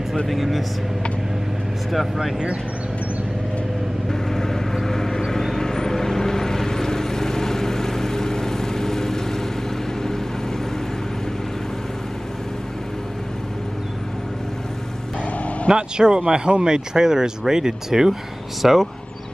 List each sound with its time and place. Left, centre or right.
0.3 s speech: centre
1.9 s speech: centre
4.1 s vehicle: centre
15.7 s speech: right
18.6 s speech: centre